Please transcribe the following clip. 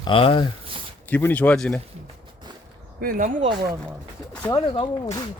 아, 기분이 좋아지네. 그 나무가 뭐, 저 안에 가보면 저기.